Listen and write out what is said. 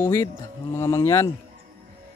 Buhid, mga mangyan.